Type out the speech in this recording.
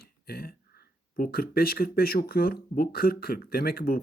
Bu 45 45 okuyor. Bu 40 40. Demek ki bu